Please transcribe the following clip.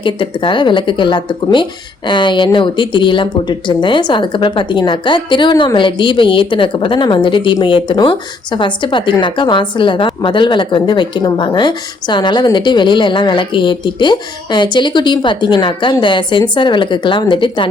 விளக்கேற்றுறதுக்காக விளக்குக்கு எல்லாத்துக்குமே எண்ணெய் ஊற்றி திரியெல்லாம் போட்டுட்டு இருந்தேன். ஸோ அதுக்கப்புறம் பார்த்தீங்கன்னாக்கா திருவண்ணாமலை தீபம் ஏற்றுனதுக்கப்புறம் தான் நம்ம வந்துட்டு தீபம் ஏற்றணும். ஸோ ஃபஸ்ட்டு பார்த்தீங்கன்னாக்கா வாசலில் தான் முதல் விளக்கு வந்து வைக்கணும்பாங்க. ஸோ அதனால் வந்துட்டு வெளியில எல்லாம் விளக்கு ஏற்றிட்டு செலிக்குட்டியும் பார்த்தீங்கன்னாக்கா இந்த சென்சார் விளக்குக்கெல்லாம் வந்துட்டு தண்ணி.